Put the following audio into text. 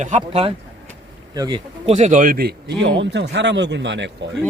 합판 여기 꽃의 넓이 이게 엄청 사람 얼굴만 해 거의.